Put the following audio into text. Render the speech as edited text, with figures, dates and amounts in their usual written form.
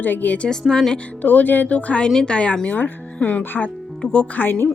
গিয়েছে স্নানে, তো ও যেহেতু খায়নি তাই আমিও আর ভাতটুকু খাইনি।